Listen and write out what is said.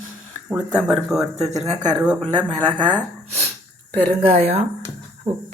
உளுத்தம்பருப்பு வறுத்து வச்சுருக்கேன். கருவேப்பிலை, மிளகாய், பெருங்காயம், உப்பு.